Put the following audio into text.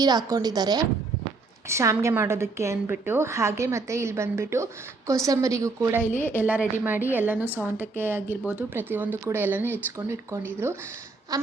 ನೀರು ಹಾಕ್ಕೊಂಡಿದ್ದಾರೆ ಶಾವಿಗೆ ಮಾಡೋದಕ್ಕೆ ಅಂದ್ಬಿಟ್ಟು. ಹಾಗೆ ಮತ್ತು ಇಲ್ಲಿ ಬಂದುಬಿಟ್ಟು ಕೋಸಂಬರಿಗೂ ಕೂಡ ಇಲ್ಲಿ ಎಲ್ಲ ರೆಡಿ ಮಾಡಿ ಎಲ್ಲನೂ ಸೌತೆಕಾಯಿ ಆಗಿರ್ಬೋದು ಪ್ರತಿಯೊಂದು ಕೂಡ ಎಲ್ಲನೂ ಹೆಚ್ಕೊಂಡು ಇಟ್ಕೊಂಡಿದ್ರು.